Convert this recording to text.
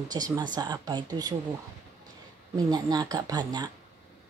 Ces masak apa itu suruh minyaknya agak banyak.